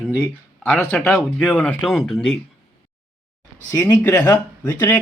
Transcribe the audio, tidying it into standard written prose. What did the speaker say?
అలసట, ఉద్యోగ నష్టం ఉంటుంది. శనిగ్రహ వ్యతిరేక.